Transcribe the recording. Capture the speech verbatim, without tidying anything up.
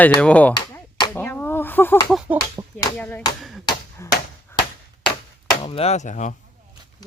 ใช่บ่ ได้เดี๋ยวเดียว เดี๋ยวเดียวเลย พร้อมแล้วใช่เหรอ?